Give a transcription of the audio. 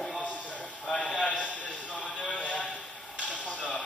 Right guys, this is what we're doing, yeah? So.